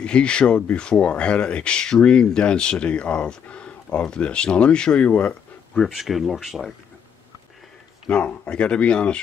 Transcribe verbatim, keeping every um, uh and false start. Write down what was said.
He showed before had an extreme density of, of this. Now let me show you what Gripskin looks like. Now, I got to be honest.